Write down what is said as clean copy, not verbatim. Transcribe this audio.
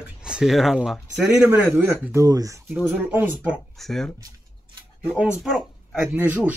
سير الله. سالينا من هادو ياك؟ دوز. ندوزو لل 11 Pro. سير. ال 11 Pro عندنا جوج.